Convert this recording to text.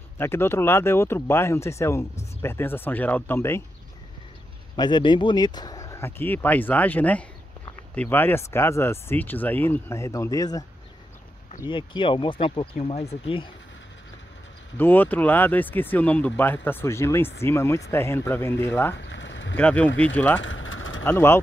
Aqui do outro lado é outro bairro, não sei se pertence a São Geraldo também. Mas é bem bonito. Aqui, paisagem, né? Tem várias casas, sítios aí na redondeza. E aqui, ó, vou mostrar um pouquinho mais aqui. Do outro lado, eu esqueci o nome do bairro que tá surgindo lá em cima. Muito terreno para vender lá. Gravei um vídeo lá, lá no alto.